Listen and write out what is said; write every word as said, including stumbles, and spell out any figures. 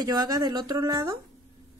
Yo haga del otro lado.